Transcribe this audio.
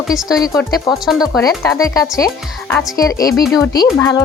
Showpiece তৈরি করতে পছন্দ করেন তাদের কাছে আজকের এই ভিডিওটি ভালো।